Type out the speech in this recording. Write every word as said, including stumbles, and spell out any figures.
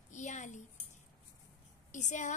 याली। इसे हम।